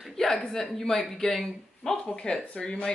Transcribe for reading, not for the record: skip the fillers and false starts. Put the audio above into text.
Yeah, because then you might be getting multiple kits, or you might